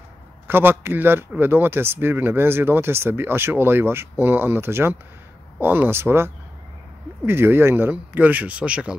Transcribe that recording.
Kabakgiller ve domates birbirine benziyor. Domateste bir aşı olayı var. Onu anlatacağım. Ondan sonra videoyu yayınlarım. Görüşürüz. Hoşça kalın.